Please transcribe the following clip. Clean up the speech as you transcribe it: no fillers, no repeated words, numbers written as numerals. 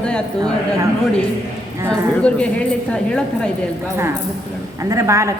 ಆಯ್ತು ಅದನ್ನ ನೋಡಿ ಹುಡುಗರಿಗೆ ಹೇಳೋ ಥರ ಇದೆ ಅಲ್ವಾ ಬುಕ್ಗಳು. ಅಂದರೆ ಬಾಲ.